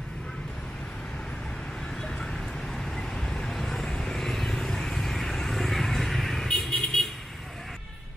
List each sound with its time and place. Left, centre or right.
2.0 s vehicle: centre